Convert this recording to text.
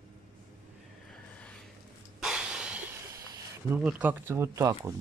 Ну вот как-то вот так вот.